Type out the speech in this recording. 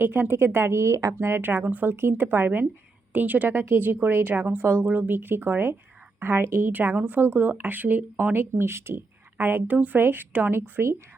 এখান থেকে দাঁড়িয়ে আপনারা ড্রাগন ফল কিনতে পারবেন। 300 টাকা কেজি করে এই ড্রাগন ফলগুলো বিক্রি করে। আর এই ড্রাগন ফলগুলো আসলে অনেক মিষ্টি আর একদম fresh, tonic free.